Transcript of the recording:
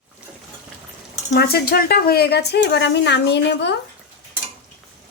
মাছের ঝোলটা হয়ে গেছে, এবার আমি নামিয়ে নেব।